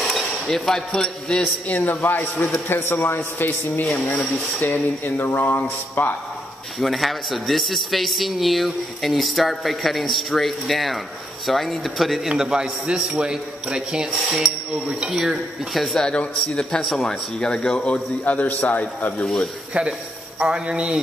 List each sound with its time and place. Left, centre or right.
0.0 s speech: centre
1.7 s speech: left
2.7 s a man's voice: left
3.8 s speech: left
6.8 s a man's voice: centre
12.3 s a man's voice: centre
14.4 s a man's voice: centre
15.7 s a man's voice: centre
16.0 s a man's voice: centre
16.8 s a man's voice: centre; by 19.2 s left
20.3 s speech: centre